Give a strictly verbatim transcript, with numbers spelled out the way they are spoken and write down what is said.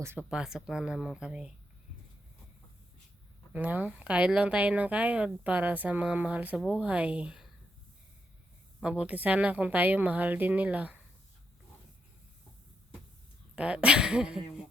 Tapos papasok na naman kami. No? Kayod lang tayo ng kayod para sa mga mahal sa buhay. Mabuti sana kung tayo mahal din nila. Ka-